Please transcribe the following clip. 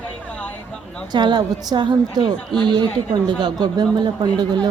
చాలా ఉత్సాహంతో ఈ ఏటి పండుగ, గొబ్బెమ్మల పండుగలో.